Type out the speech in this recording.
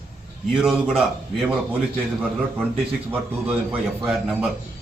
ఈ రోజు కూడా వేముల పోలీస్ స్టేషన్ పరిధిలో 26/2005 FIR number.